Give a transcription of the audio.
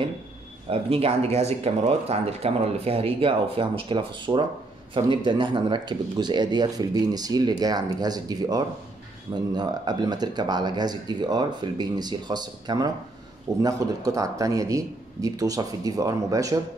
بنيجي عند جهاز الكاميرات، عند الكاميرا اللي فيها ريجة أو فيها مشكلة في الصورة، فبنبدأ ان إحنا نركب الجزئية ديت في ال BNC اللي جاي عند جهاز ال DVR، من قبل ما تركب على جهاز ال DVR في ال BNC الخاص بالكاميرا. وبناخد القطعة التانية دي بتوصل في ال DVR مباشر.